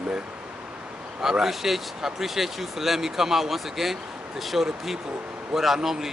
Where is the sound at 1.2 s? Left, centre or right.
Centre.